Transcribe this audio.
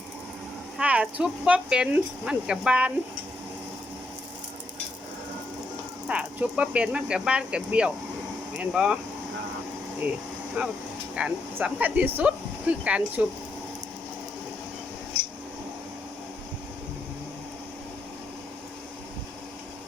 ถ้าชุบบ่เป็นมันก็บาน ถ้าชุบบ่เป็นมันก็บานก็เบี้ยว แม่นบ่ ครับ นี่ เฮา การสำคัญที่สุดคือการชุบ